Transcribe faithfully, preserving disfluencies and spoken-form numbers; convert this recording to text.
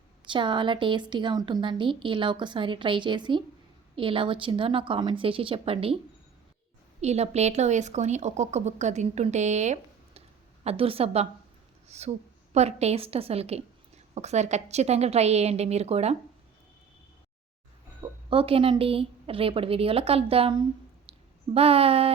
చాలా టేస్టీగా ఉంటుందండి. ఇలా ఒకసారి ట్రై చేసి ఎలా వచ్చిందో నా కామెంట్స్ చేసి చెప్పండి. ఇలా ప్లేట్లో వేసుకొని ఒక్కొక్క బుక్క తింటుంటే అదుర్సబ్బా, సూపర్ టేస్ట్ అసలుకి. ఒకసారి ఖచ్చితంగా ట్రై చేయండి మీరు కూడా. ఓకేనండి, రేపటి వీడియోలో కలుద్దాం. బాయ్.